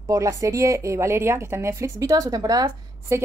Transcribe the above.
Por la serie Valeria, que está en Netflix. Vi todas sus temporadas, sé que